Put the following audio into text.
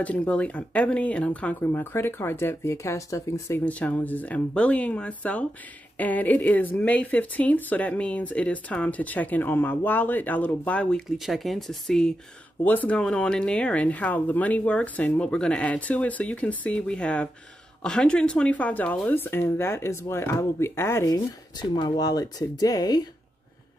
Budgeting Bully. I'm Ebony, and I'm conquering my credit card debt via cash stuffing, savings challenges, and bullying myself. And it is May 15th, so that means it is time to check in on my wallet, our little bi-weekly check-in to see what's going on in there and how the money works and what we're going to add to it. So you can see we have $125, and that is what I will be adding to my wallet today.